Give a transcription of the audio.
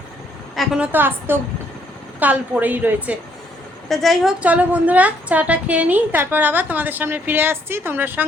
এখনও তো আস্ত কাল পড়েই রয়েছে। তা যাই হোক, চলো বন্ধুরা চাটা খেয়ে নিই, তারপর আবার তোমাদের সামনে ফিরে আসছি। তোমরা সঙ্গে।